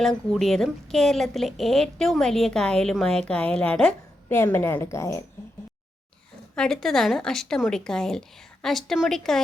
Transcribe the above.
കൂടിയതും കേരളത്തിലെ ഏറ്റവും വലിയ കായലുമായ കായലാണ് വേമ്പനാട് കായൽ. അടുത്തതാണ് അഷ്ടമുടിക്കായൽ. അഷ്ടമുടിക്കായൽ.